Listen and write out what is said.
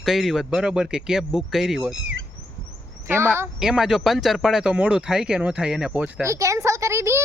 કરી હોત, બરોબર, કે કેબ બુક કરી હોત, એમાં જો પંચર પડે તો મોડું થાય કે ન થાય એને પહોંચતા? ઈ કેન્સલ કરી દઈએ.